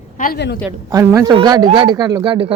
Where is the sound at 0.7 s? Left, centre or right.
Centre.